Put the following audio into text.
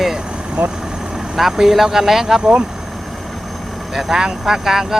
หมด นาปีแล้วก็แล้งครับผม แต่ทางภาคกลางก็